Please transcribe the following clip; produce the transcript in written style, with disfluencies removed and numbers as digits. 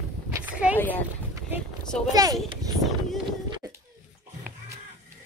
Ayan. So, we'll see.